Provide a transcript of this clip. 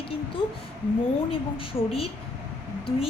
কিন্তু মন এবং শরীর দুই।